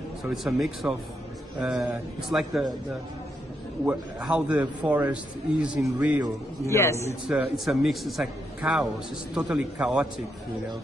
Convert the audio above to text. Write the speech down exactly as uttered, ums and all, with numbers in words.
So it's a mix of, uh, it's like the, the how the forest is in Rio. You know, Yes. it's a, it's a mix. It's like chaos. It's totally chaotic, you know.